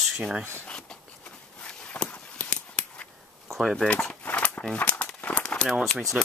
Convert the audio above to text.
You know, quite a big thing. If anyone wants me to look